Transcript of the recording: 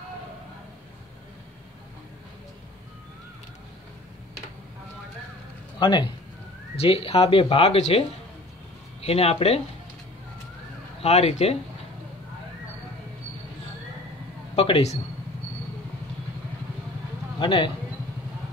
અને જે આ બે ભાગ છે એને આપણે આ રીતે પકડીશું અને.